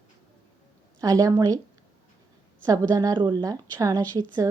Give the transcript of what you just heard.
आल्यामुळे साबुदाणा रोलला छान अशी चव.